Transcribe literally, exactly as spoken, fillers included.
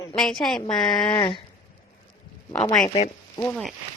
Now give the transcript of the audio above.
ไม่ใช่มา เอาใหม่ไปพูดใหม่